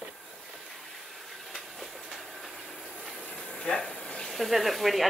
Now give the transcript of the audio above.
Yeah? Does it look really